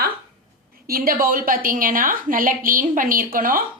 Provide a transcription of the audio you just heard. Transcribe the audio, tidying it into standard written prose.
இந்த பவுல் பார்த்தீங்கன்னா நல்லா க்ளீன் பண்ணியிருக்கணும்.